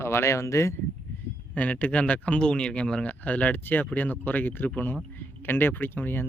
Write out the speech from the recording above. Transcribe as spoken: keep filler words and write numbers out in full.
வலையை வந்து இந்த நெட்டுக்கு அந்த கம்பு ஊனியிருக்கேன் பாருங்கள், அதில் அடித்து அப்படியே அந்த கூரைக்கு திருப்பணும். கெண்டையை பிடிக்க முடியும்.